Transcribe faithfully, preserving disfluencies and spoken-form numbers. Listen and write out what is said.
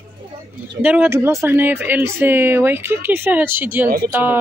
داروا هاد البلاصة هنايا في LC Waikiki، فيها هادشي ديال الدار.